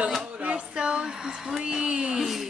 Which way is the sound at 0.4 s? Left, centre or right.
Right.